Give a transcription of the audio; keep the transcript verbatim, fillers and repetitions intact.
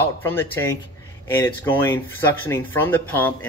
Out from the tank, and it's going suctioning from the pump.